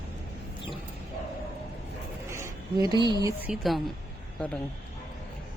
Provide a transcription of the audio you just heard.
Very easy தான் பாருங்க.